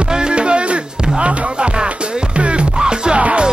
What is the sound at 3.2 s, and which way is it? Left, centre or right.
Music, right.